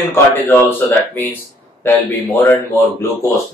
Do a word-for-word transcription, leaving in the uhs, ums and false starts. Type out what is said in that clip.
Cortisol, so that means there will be more and more glucose.